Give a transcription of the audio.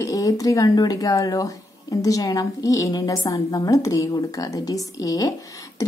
A3 കണ്ടുപിടിക്കാമല്ലോ. എന്ത് ചെയ്യണം? ഈ എന്നിന്റെ സ്ഥാനത്ത് നമ്മൾ 3 കൊടുക്കുക. That is A.